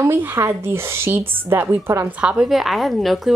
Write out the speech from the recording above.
And we had these sheets that we put on top of it. I have no clue